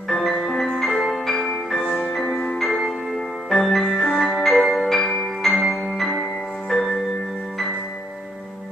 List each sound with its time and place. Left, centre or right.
0.1 s music: centre
2.2 s music: left
3.4 s music: centre
5.6 s music: centre
6.7 s music: centre